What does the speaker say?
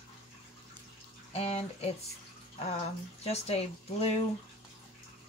And it's just a blue.